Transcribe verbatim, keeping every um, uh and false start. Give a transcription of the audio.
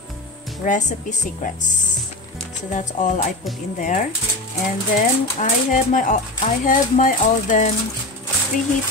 Recipe Secrets. So that's all I put in there. And then I have my I have my oven preheated.